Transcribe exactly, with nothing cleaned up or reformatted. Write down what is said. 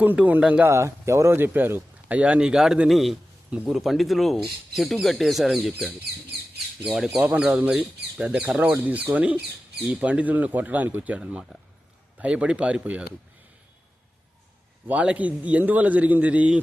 కుంటూ ఉండంగా ఎవరో చెప్పారు, అయ్యా నీ గాడిదని ముగ్గురు పండితులు చెట్టు కట్టేశారని చెప్పారు. ఇక వాడి కోపం రాదు మరి, పెద్ద కర్ర ఒకటి తీసుకొని ఈ పండితులను కొట్టడానికి వచ్చాడనమాట. భయపడి పారిపోయారు. వాళ్ళకి ఎందువల్ల జరిగింది ఇది?